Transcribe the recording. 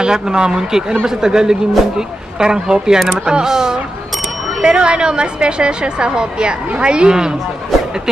Ng mga mooncake. Ano ba sa Tagalog yung mooncake? Parang hopia na matamis. Oo. Pero ano, mas special siya sa hopia. Mahal yun. Ito.